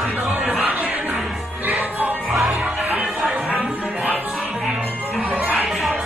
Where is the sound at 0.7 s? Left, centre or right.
Right.